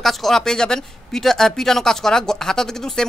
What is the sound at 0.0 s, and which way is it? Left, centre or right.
A woman's voice, centre.